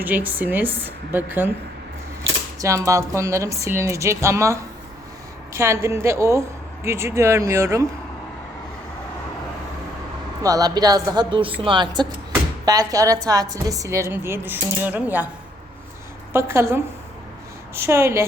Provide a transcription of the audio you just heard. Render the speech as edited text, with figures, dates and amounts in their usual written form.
Göreceksiniz. Bakın, cam balkonlarım silinecek ama kendimde o gücü görmüyorum. Valla biraz daha dursun artık. Belki ara tatilde silerim diye düşünüyorum ya. Bakalım. Şöyle.